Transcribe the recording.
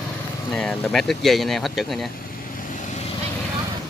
Nè, mét đứt dây nha anh em, hết chuẩn rồi nha.